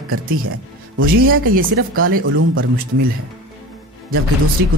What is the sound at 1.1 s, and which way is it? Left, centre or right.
Speech, right.